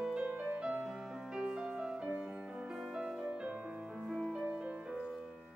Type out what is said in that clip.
(no speech)